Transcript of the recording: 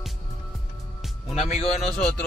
Un amigo de nosotros.